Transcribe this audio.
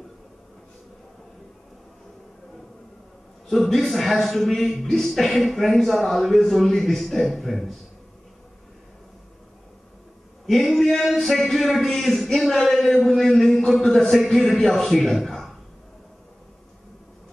So this has to be, distant friends are always only distant friends. Indian security is inalienably linked to the security of Sri Lanka.